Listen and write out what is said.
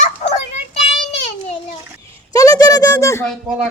পুরোটাই নিয়ে নিল। চলো চলো চলো চলো। কলা।